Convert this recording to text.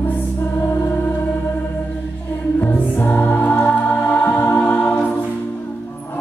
Whisper in the sound.